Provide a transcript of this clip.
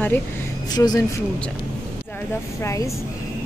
सारे frozen fruits हैं। Are the fries.